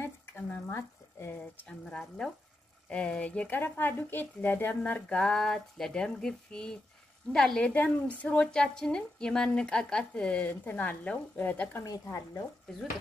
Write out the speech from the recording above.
ቅመማት ጨምራለሁ። የቀረፋ ዱቄት ለደም መርጋት፣ ለደም ግፊት እንዳለ የደም ስሮቻችንን የማነቃቃት እንትን አለው፣ ጠቀሜታ አለው ብዙ።